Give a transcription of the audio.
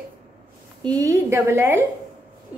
E double L.